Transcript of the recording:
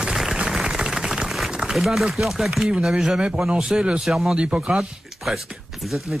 Eh ben, docteur Tapie, vous n'avez jamais prononcé le serment d'Hippocrate? Presque. Vous êtes médecin.